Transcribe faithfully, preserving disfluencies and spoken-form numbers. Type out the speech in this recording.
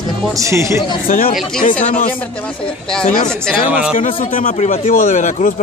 Sí. Señor, el quince de noviembre te vas a, te señor, vas a enterar. Sabemos que no es un tema privativo de Veracruz, pero